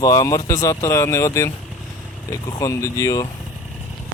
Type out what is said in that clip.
Два амортизатора, а не один, як у Honda Dio.